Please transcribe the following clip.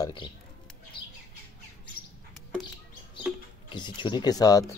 करके किसी छुरी के साथ।